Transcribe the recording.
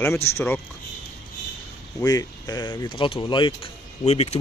علامة اشتراك وبيضغطوا like وبيكتبوا.